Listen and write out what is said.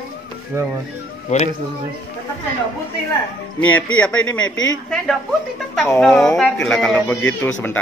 Boleh. Tetap sendok putih lah. Miepi apa ini Mepi? Sendok putih tetap. Oh, gila kalau begitu sebentar.